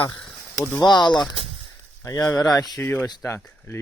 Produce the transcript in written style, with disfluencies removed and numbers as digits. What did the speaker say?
Подвалах. А я вирощую ось так.